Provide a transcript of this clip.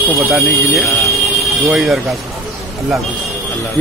को बताने के लिए दुआई दरखास्त। अल्लाह हाफिज़।